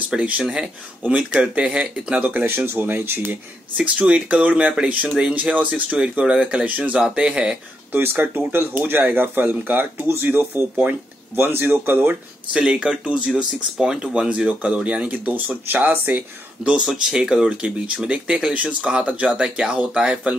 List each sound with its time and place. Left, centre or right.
0.1 s speech: right
0.4 s speech: centre
2.4 s speech: right
3.8 s speech: right
7.9 s speech: right
12.5 s speech: centre
15.0 s speech: right
16.6 s speech: centre